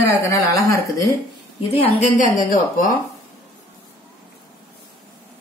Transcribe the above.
இருக்கனால அழகா இருக்குது. இதையும் அங்கங்க அங்கங்க வைப்போம்.